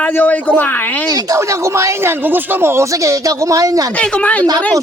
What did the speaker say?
Tayo ay kumain. Ikaw niyang kumain yan. Kung gusto mo, o sige, ikaw kumain yan. Eh, kumain ka rin. Tapos,